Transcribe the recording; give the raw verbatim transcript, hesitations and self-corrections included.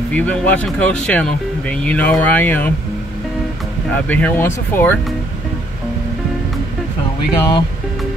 If you've been watching Coach Channel, then you know where I am. I've been here once before. So we gonna